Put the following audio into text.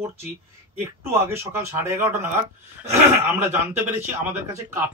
করছি একটু আগে সকাল 11:30 নাগাদ আমরা জানতে পেরেছি আমাদের কাছে।